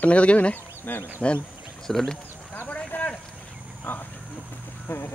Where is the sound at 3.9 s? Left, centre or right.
Left.